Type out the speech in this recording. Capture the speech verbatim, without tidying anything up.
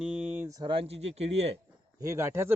आणि सरांची जी केळी आहे, हे गाठ्याचं.